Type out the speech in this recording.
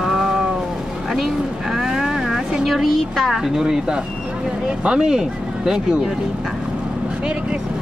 Wow. Ano yung, senyorita. Senyorita. Mami, thank you. Senyorita. Merry Christmas.